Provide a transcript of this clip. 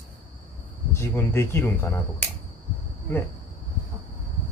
自分できるんかなとか。ね。